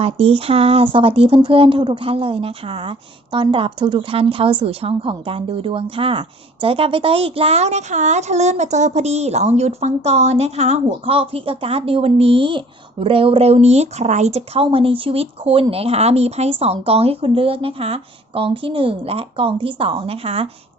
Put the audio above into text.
วัสดีค่ะ สวัสดีเพื่อนๆทุกๆท่านเลยนะคะ ต้อนรับทุกๆท่านเข้าสู่ช่องของการดูดวงค่ะ เจอกับใบเตยอีกแล้วนะคะ ถ้าเลื่อนมาเจอพอดีลองหยุดฟังก่อนนะคะ หัวข้อ Pick a Card ในวันนี้ เร็วๆนี้ใครจะเข้ามาในชีวิตคุณนะคะ มีไพ่2กองให้คุณเลือกนะคะ กองที่ 1 และกองที่ 2 นะคะ